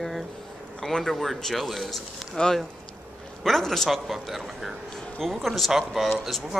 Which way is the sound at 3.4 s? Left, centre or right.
Centre.